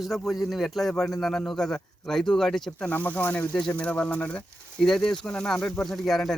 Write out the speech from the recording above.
పోయి నువ్వు ఎట్లా పండిందన్న, నువ్వు కదా రైతు కాబట్టి చెప్తే నమ్మకం అనే ఉద్దేశం మీద వాళ్ళు అన్నాడు. ఇదైతే వేసుకున్నా 100% గ్యారంటీ.